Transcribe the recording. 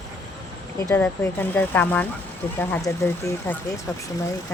এটা দেখো এখানকার কামান, যেটা হাজারদুয়ারিতেই থাকে সবসময়।